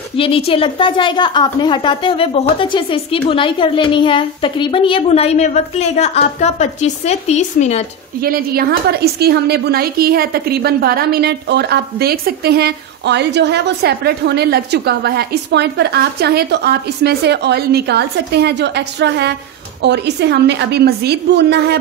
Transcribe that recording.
ये नीचे लगता जाएगा, आपने हटाते हुए बहुत अच्छे से इसकी बुनाई कर लेनी है। तकरीबन ये बुनाई में वक्त लेगा आपका 25 से 30 मिनट। ये लें जी, यहाँ पर इसकी हमने बुनाई की है तकरीबन 12 मिनट और आप देख सकते हैं ऑयल जो है वो सेपरेट होने लग चुका हुआ है। इस पॉइंट पर आप चाहें तो आप इसमें से ऑयल निकाल सकते हैं जो एक्स्ट्रा है, और इसे हमने अभी मजीद भूनना है।